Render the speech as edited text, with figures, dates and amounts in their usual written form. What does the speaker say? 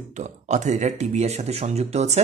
অর্থাৎ এটা টিবিয়ার সাথে সংযুক্ত হচ্ছে।